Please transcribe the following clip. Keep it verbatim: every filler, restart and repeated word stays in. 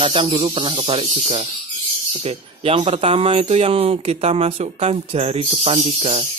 Kadang dulu pernah kebalik juga. Oke, yang pertama itu yang kita masukkan jari depan tiga.